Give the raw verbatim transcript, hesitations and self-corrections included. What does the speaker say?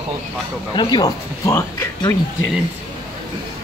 Whole Taco Bell. I don't give a fuck. No, you didn't.